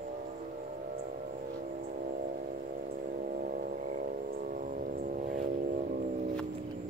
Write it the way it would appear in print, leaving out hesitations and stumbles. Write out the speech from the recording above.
(no speech)